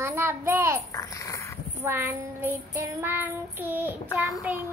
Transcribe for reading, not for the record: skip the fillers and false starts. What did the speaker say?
On a bed. One little monkey jumping.